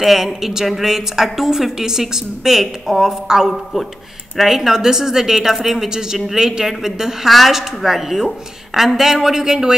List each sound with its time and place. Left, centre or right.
0.0 s a woman's voice: centre